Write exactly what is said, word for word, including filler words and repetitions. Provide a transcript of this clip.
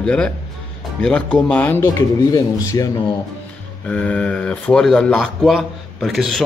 Mi raccomando che le olive non siano eh, fuori dall'acqua, perché se sono